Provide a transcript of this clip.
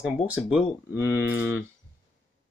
Боксе был.